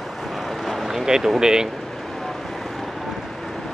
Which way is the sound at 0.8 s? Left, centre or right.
Centre.